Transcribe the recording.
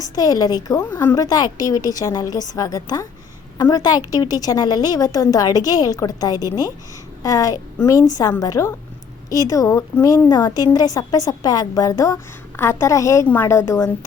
ನಮಸ್ತೆ ಎಲ್ಲರಿಗೂ, ಅಮೃತ ಆ್ಯಕ್ಟಿವಿಟಿ ಚಾನಲ್ಗೆ ಸ್ವಾಗತ. ಅಮೃತ ಆ್ಯಕ್ಟಿವಿಟಿ ಚಾನಲಲ್ಲಿ ಇವತ್ತೊಂದು ಅಡುಗೆ ಹೇಳ್ಕೊಡ್ತಾ ಇದ್ದೀನಿ, ಮೀನು ಸಾಂಬಾರು. ಇದು ಮೀನು ತಿಂದರೆ ಸಪ್ಪೆ ಸಪ್ಪೆ ಆಗಬಾರ್ದು, ಆ ಥರ ಹೇಗೆ ಮಾಡೋದು ಅಂತ.